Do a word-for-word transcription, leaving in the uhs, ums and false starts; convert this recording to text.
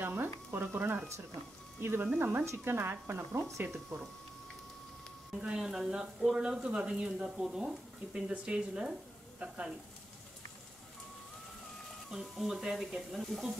இல்லாமல் கொர கொரன்னு அரைச்சிருக்கேன். இது வந்து நம்ம சிக்கன் ஆட் பண்ண அப்புறம் சேர்த்துக்க போகிறோம். வெங்காயம் நல்லா ஓரளவுக்கு வதங்கி வந்தால் போதும். இப்போ இந்த ஸ்டேஜில் தக்காளி உங்கள் தேவைக்கேற்ற மாதிரி உப்பு.